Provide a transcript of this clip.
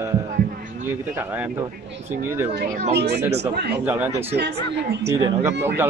Như tất cả các em thôi, suy nghĩ đều mong muốn là được gặp ông già Noel thật sự. Thì để nó gặp ông già.